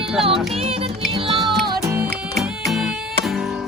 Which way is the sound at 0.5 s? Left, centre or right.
Right.